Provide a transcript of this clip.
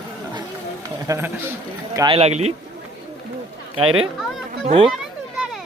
काय लागली? काय रे, भूक?